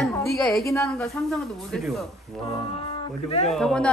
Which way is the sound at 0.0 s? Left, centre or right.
Centre.